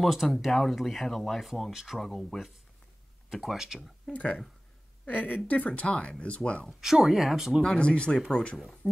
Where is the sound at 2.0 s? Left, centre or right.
Centre.